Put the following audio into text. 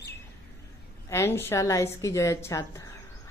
इंशाल्लाह इसकी जो है छत।